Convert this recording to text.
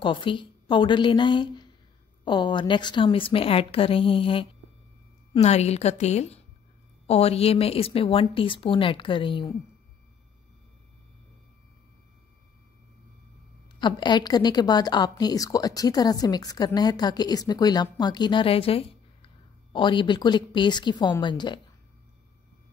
Coffee powder लेना है और नेक्स्ट हम इसमें ऐड कर रहे हैं नारियल का तेल और ये मैं इसमें 1 टीस्पून ऐड कर रही हूँ। अब ऐड करने के बाद आपने इसको अच्छी तरह से मिक्स करना है ताकि इसमें कोई लंप माकी ना रह जाए और ये बिल्कुल एक पेस्ट की फॉर्म बन जाए।